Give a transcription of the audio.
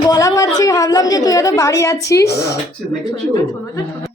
গলা মারছি, ভাবলাম যে তুই হয়তো বাড়ি আছিস। দেখেছো?